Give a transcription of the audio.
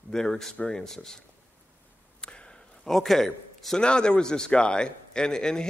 their experiences. Okay, so now there was this guy, and